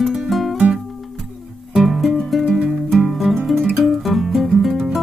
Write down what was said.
(no speech)